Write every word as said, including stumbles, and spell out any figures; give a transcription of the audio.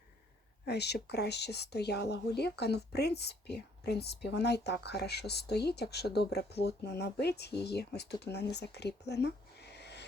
Щоб краще стояла голівка. Ну, в принципі, в принципі, вона і так хорошо стоїть, якщо добре плотно набить її. Ось тут вона не закріплена.